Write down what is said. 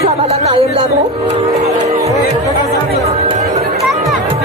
आम्हाला कायम लाभो.